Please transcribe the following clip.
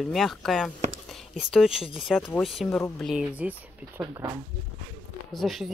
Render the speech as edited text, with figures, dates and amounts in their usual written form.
Мягкая. И стоит 68 рублей. Здесь 500 грамм. За